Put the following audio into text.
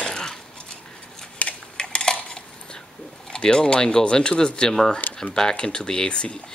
The other line goes into this dimmer and back into the AC.